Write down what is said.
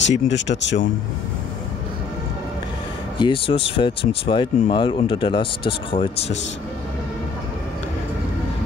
Siebente Station. Jesus fällt zum zweiten Mal unter der Last des Kreuzes.